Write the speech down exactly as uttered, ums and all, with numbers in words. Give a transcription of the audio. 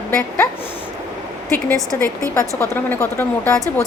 একটা। থিকনেসটা দেখতেই পাচ্ছ কতটা, মানে কতটা মোটা আছে।